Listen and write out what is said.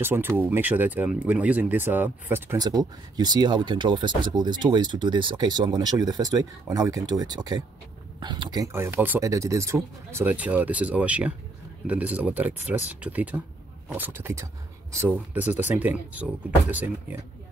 Just want to make sure that when we're using this first principle, you see how we can draw a first principle. There's two ways to do this. Okay, so I'm going to show you the first way on how you can do it. Okay, I have also added these two so that this is our shear, and then this is our direct stress to theta, also to theta. So this is the same thing. So we could do the same here.